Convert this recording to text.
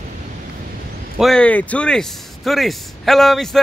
Woi, turis, turis. Hello, Mister.